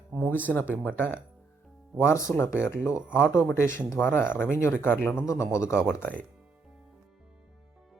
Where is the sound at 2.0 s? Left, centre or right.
Left.